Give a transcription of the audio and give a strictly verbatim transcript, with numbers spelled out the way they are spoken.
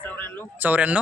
चौऱ्याण्णव.